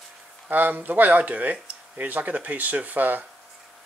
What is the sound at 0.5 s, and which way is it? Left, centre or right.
Speech, right.